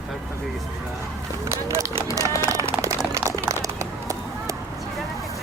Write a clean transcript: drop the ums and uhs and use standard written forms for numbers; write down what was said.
잘 부탁드리겠습니다. 반갑습니다. 저는 최정이고.